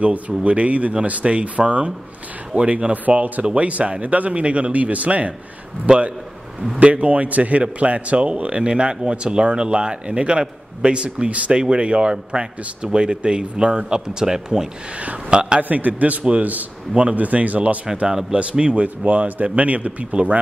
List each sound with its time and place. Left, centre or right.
0.4 s a man's voice: right
11.2 s a man's voice: right; by 14.7 s centre
15.0 s a man's voice: right
18.0 s a man's voice: right